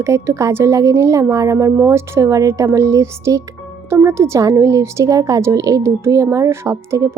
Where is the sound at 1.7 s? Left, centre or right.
Right.